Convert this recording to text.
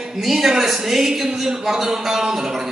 നീ ഞങ്ങളെ സ്നേഹിക്കുന്നതിൽ വർധന ഉണ്ടാകണമെന്നല്ല പറഞ്ഞത്.